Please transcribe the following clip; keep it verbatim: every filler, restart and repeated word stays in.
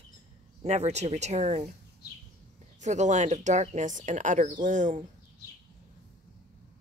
never to return, for the land of darkness and utter gloom.